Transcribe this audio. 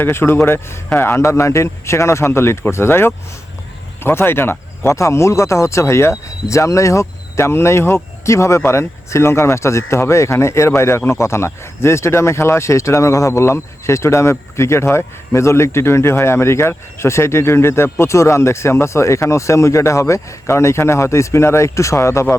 থেকে শুরু করে, হ্যাঁ, আন্ডার 19, সেখানেও শান্ত লিড করছে। যাই হোক, কথা এটা না, মূল কথা হচ্ছে ভাইয়া, যেমনই হোক তেমনই হোক কীভাবে পারেন শ্রীলঙ্কার ম্যাচটা জিততে হবে এখানে, এর বাইরে আর কোনো কথা না। যে স্টেডিয়ামে খেলা হয় সেই স্টেডিয়ামের কথা বললাম, সেই স্টেডিয়ামে ক্রিকেট হয়, মেজর লিগ টি-20 হয় আমেরিকার। সো সেই টি-20তে প্রচুর রান দেখছি আমরা। সো এখানেও সেম উইকেটে হবে, কারণ এখানে হয়তো স্পিনাররা একটু সহায়তা পাবে।